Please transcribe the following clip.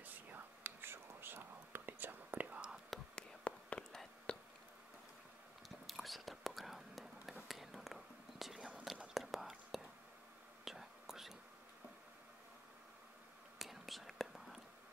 Sia il suo salotto, diciamo privato, che appunto il letto. Questo è troppo grande, a meno che non lo giriamo dall'altra parte, cioè così, che non sarebbe male.